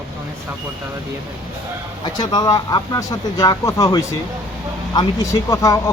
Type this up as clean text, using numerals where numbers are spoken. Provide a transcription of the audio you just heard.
ধরনের সাপোর্ট দাদা দিয়ে থাকে। আচ্ছা দাদা, আপনার সাথে যা কথা হয়েছে আমি কি সেই কথা?